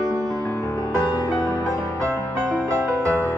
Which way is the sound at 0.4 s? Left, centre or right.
Left.